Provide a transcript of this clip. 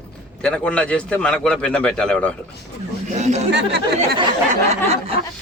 తినకుండా చేస్తే మనకు కూడా పిండం పెట్టాలి ఎవడవాడు.